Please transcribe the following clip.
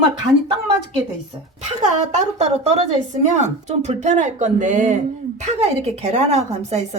정말 간이 딱 맞게 돼 있어요. 파가 따로따로 떨어져 있으면 좀 불편할 건데 파가 이렇게 계란하고 감싸 있어.